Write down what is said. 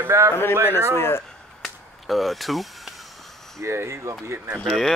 How many minutes we at? 2. Yeah, he gonna be hitting that. Yeah.